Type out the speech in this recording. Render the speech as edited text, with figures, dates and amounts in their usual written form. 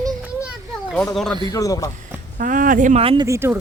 നോക്കടാ, തീറ്റ കൊടുക്ക് നോക്കടാ. ആ, അതേ മാനിന് തീറ്റ കൊടുക്കും.